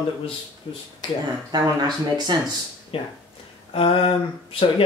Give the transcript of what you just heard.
That was yeah. Yeah, that one actually makes sense. Yeah. So yeah.